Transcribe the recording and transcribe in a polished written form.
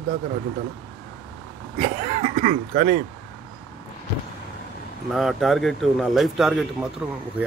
దాకా నాటుంటాను. కానీ నా టార్గెట్, నా లైఫ్ టార్గెట్ మాత్రం ఒక